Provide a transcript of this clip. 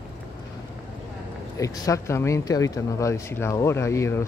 Exactamente, ahorita nos va a decir la hora ahí.